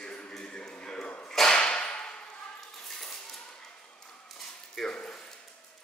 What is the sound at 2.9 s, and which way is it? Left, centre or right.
Cutlery, centre.